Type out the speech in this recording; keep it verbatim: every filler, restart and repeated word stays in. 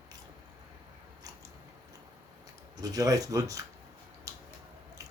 Good siya guys, goods.